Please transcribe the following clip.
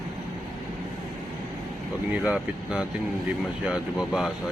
Pag nilapit natin, hindi masyado mabasa.